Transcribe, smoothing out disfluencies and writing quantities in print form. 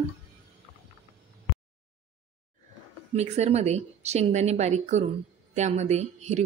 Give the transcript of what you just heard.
मिक्सरमध्ये शेंगदाणे बारीक करून त्यामध्ये हिरवी.